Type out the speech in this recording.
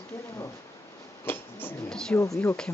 Get off. Does your camera?